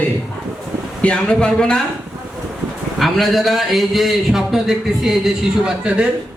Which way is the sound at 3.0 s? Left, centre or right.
Centre.